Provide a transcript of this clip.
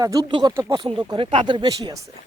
যুদ্ধ করতে পছন্দ করে তাদের বেশি আছে।